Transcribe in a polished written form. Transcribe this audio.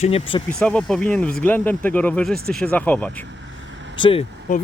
Nieprzepisowo powinien względem tego rowerzysty się zachować? Czy